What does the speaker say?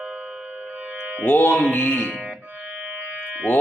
ஓங்கி.